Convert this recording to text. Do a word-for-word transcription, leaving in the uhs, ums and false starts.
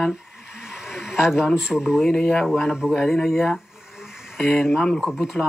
Aad baan u soo dhaweynayaa waana bogaadinayaa maamulka Puntland.